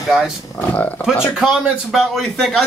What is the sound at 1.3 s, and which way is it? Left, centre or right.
A man's voice, centre.